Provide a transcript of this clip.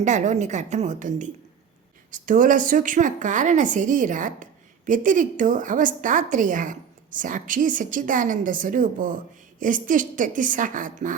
ఉండాలో నీకు అర్థమవుతుంది. స్థూల సూక్ష్మ కారణ శరీరాత్ వ్యతిరిక్తో అవస్థాత్రయ సాక్షి సచ్చిదానంద స్వరూపో యస్తిష్టతి సహాత్మ.